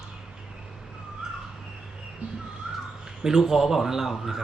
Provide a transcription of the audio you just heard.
ไม่รู้พอเปล่านะเรานะครับ